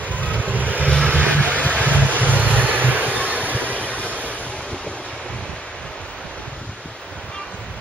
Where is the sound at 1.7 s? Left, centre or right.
Right.